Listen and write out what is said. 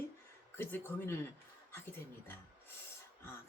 그때 고민을 하게 됩니다.